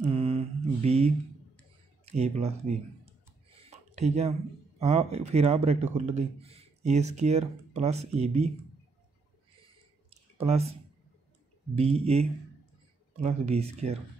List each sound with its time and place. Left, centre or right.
0.1 s mantra: centre
2.0 s speech: right
10.4 s speech: right